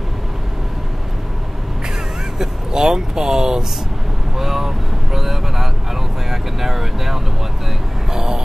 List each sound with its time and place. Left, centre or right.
2.3 s speech: centre
4.4 s vehicle: centre
6.3 s speech: centre
8.1 s vehicle: centre